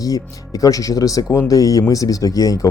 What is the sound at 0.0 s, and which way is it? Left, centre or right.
A man's voice, left.